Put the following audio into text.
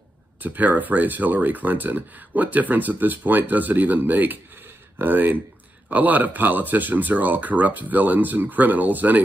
To paraphrase Hillary Clinton, what difference at this point does it even make? I mean, a lot of politicians are all corrupt villains and criminals anyway.